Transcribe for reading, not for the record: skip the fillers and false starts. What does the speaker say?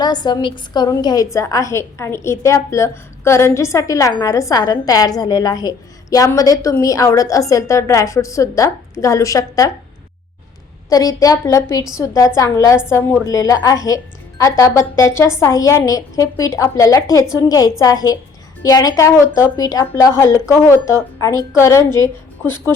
असं मिक्स करून घ्यायचं आहे आणि इथे आपलं करंजीसाठी लागणारं सारण तयार झालेलं आहे. यामध्ये तुम्ही आवडत असेल तर ड्रायफ्रूटसुद्धा घालू शकता. तर इथे आपलं पीठसुद्धा चांगलं असं मुरलेलं आहे. आता बत्त्याच्या साहाय्याने हे पीठ आपल्याला ठेचून घ्यायचं आहे. याने काय होतं, पीठ आपलं हलकं होतं आणि करंजी खुसखुशीत.